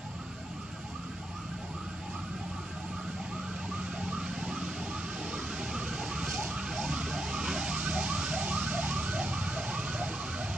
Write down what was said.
(no speech)